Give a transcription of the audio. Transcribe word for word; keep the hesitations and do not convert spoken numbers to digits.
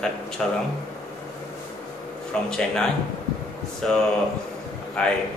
Chalam from Chennai. So I.